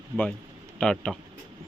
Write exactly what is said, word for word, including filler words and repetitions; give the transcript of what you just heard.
Bye, tata.